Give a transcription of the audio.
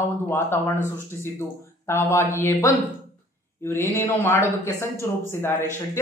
ಒಂದು ವಾತಾವರಣ ಸೃಷ್ಟಿಸಿದ್ದು ತಾವಾಗಿಯೇ ಬಂದು ಇವರೇನೇನೋ ಮಾಡೋದಕ್ಕೆ ಸಂಚು ರೂಪಿಸಿದ್ದಾರೆ.